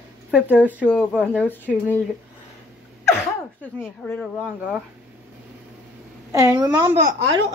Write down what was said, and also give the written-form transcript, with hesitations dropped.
Flip those two over, and those two need, excuse me, a little longer. And remember, I don't